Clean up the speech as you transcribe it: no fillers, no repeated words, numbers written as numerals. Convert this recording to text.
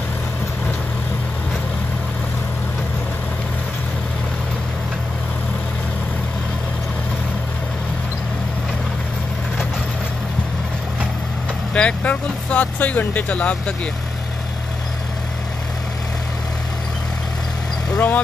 Tractor कुल 700 ही घंटे चला अब तक ये। रोमा।